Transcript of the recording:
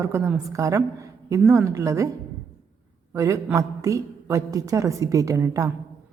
എല്ലാവർക്കും നമസ്കാരം. ഇന്ന് വന്നിട്ടുള്ളത് ഒരു മത്തി വറ്റിച്ച റെസിപ്പി ആയിട്ടാണ് കേട്ടോ.